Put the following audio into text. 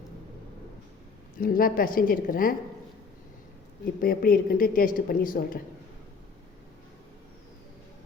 நல்லா பிசைஞ்சிருக்கிறேன். இப்போ எப்படி இருக்குன்ட்டு டேஸ்ட்டு பண்ணி சொல்கிறேன்.